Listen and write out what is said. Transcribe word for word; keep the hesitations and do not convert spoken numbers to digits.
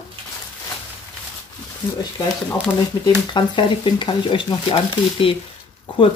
Ich kann euch gleich dann auch mal, wenn ich mit dem Kranz fertig bin, kann ich euch noch die andere Idee kurz